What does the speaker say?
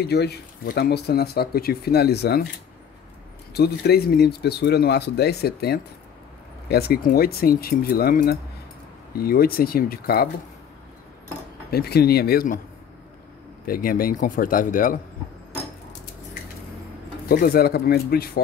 De hoje vou estar mostrando as facas que eu tive finalizando. Tudo 3 mm de espessura no aço 1070. Essa aqui com 8 cm de lâmina e 8 cm de cabo. Bem pequenininha mesmo, ó. Peguinha bem confortável dela. Todas elas acabamento Brute.